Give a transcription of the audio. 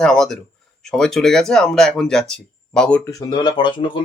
আমাদেরও সবাই চলে গেছে, আমরা এখন যাচ্ছি। বাবু একটু সন্ধ্যাবেলা পড়াশোনা করলো।